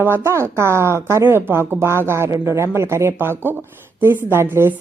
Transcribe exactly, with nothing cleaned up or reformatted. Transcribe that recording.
తర్వాత కరివేపాకు బాగా రెండు రెమ్మల కరివేపాకు తీసి దాంట్లో వేసి.